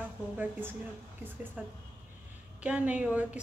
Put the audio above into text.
होगा, किसके साथ क्या नहीं होगा।